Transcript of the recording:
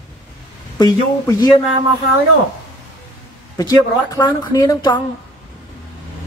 ពីយូរពីយាណាមកហើយនោះ ប្រជាពលរដ្ឋខ្លះនោះគ្នានឹងចង់